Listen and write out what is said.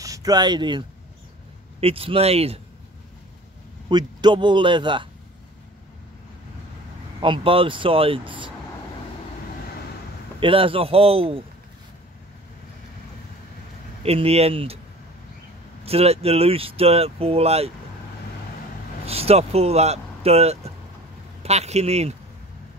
Australian. It's made with double leather on both sides. It has a hole in the end to let the loose dirt fall out, stop all that dirt packing in.